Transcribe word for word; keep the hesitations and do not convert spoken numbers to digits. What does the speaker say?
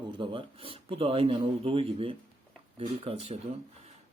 Burada var. Bu da aynen olduğu gibi gri kalsedon.